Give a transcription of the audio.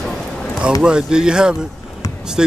All right, there you have it. Stay.